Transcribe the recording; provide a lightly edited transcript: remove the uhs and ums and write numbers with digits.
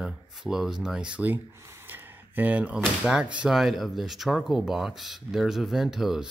Flows nicely. And on the back side of this charcoal box, there's a Ventos.